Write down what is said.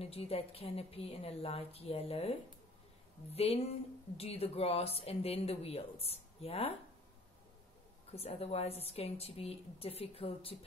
To do that canopy in a light yellow, then do the grass and then the wheels, yeah? Because otherwise it's going to be difficult to